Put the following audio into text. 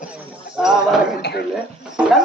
வరగించలే.